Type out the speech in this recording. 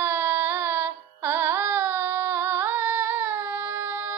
ಆ.